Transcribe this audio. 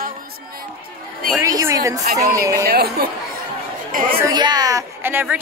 What are you even singing? I don't even know. So yeah, and every